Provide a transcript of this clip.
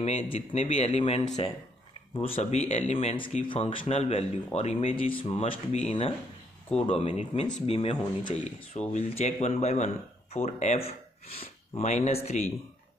में जितने भी एलिमेंट्स हैं वो सभी एलिमेंट्स की फंक्शनल वैल्यू और images must be in a codomain, it means B में होनी चाहिए। So will check one by one. For f -3।